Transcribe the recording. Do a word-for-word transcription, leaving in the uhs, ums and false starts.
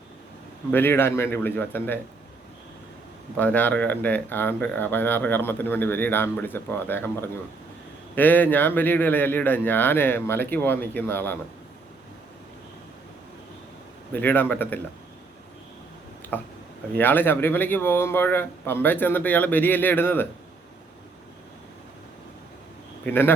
ബലിയിടാൻ വേണ്ടി വിളിച്ചു. അച്ഛന്റെ പതിനാറിന്റെ ആണ്ട് പതിനാറ് കർമ്മത്തിന് വേണ്ടി ബലിയിടാൻ വിളിച്ചപ്പോൾ അദ്ദേഹം പറഞ്ഞു, ഏ ഞാൻ ബലിയിടുകയില്ല, ബലിയിടാൻ ഞാൻ മലയ്ക്ക് പോകാൻ നിൽക്കുന്ന ആളാണ്, ബലിയിടാൻ പറ്റത്തില്ല. ആ ഇയാൾ ശബരിമലയ്ക്ക് പോകുമ്പോൾ പമ്പയിൽ ചെന്നിട്ട് ഇയാൾ ബലിയല്ലേ ഇടുന്നത്, പിന്നെ.